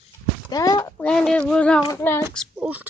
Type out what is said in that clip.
That landed without an explosion.